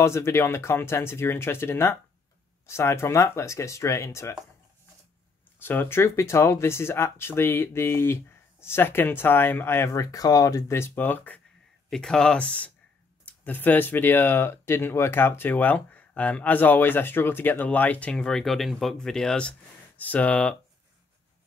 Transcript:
Pause the video on the contents if you're interested in that. Aside from that, let's get straight into it. So, truth be told, this is actually the second time I have recorded this book because the first video didn't work out too well. As always, I struggle to get the lighting very good in book videos, so